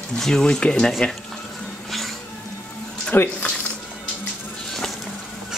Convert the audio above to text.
You're always getting at you. Wait.